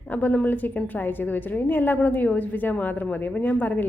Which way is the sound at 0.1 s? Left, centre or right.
Left.